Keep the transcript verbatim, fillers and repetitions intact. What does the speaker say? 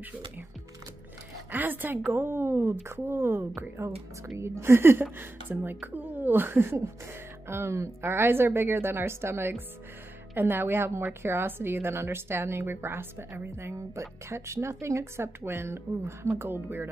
Usually. Aztec gold, cool. Great. Oh, it's greed. So I'm like, cool. um, our eyes are bigger than our stomachs, and that we have more curiosity than understanding. We grasp at everything, but catch nothing except wind. Ooh, I'm a gold weirdo.